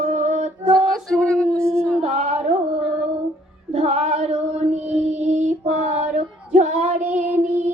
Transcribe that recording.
সত্য সুন্দর ধরণী পর ঝরেনি।